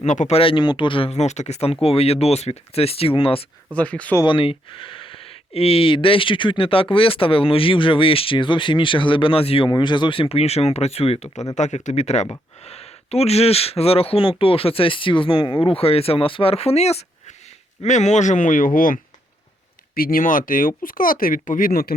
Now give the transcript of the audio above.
На попередньому теж, знову ж таки, станковий є досвід. Це стіл у нас зафіксований. І десь чуть-чуть не так виставив, ножі вже вищі, зовсім інша глибина зйому, він вже зовсім по-іншому працює, тобто не так, як тобі треба. Тут же ж, за рахунок того, що цей стіл знову рухається у нас вверх-вниз, ми можемо його піднімати і опускати, відповідно, тим.